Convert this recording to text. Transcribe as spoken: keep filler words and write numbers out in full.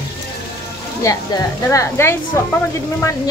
Ya, dara, dara guys, wa pa man jud mi man.